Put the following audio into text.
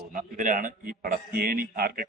പോകുന്ന ഇവരാണ് ഈ പടം ഏണി ആർക്കൊക്കെ.